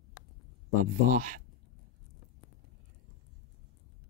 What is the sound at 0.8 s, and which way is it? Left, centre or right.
Speech, right.